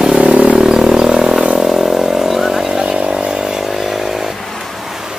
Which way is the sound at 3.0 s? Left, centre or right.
Right.